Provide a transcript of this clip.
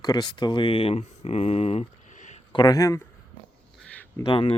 Використали кораген. Даний.